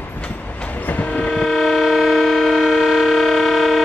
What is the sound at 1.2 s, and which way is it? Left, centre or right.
Civil defense siren, centre.